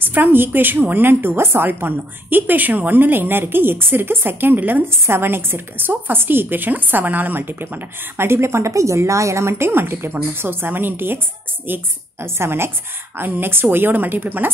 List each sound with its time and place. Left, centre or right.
0.0 s a woman's voice: right
5.0 s a woman's voice: right
8.3 s a woman's voice: right